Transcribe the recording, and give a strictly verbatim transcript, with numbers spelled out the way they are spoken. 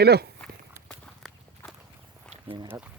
เร็ว นี่นะครับ